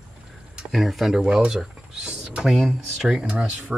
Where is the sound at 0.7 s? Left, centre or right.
Centre.